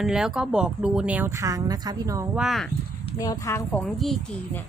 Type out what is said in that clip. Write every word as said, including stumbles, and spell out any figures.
แล้วก็บอกดูแนวทางนะคะ พี่น้องว่าแนวทางของยี่กี่เนี่ย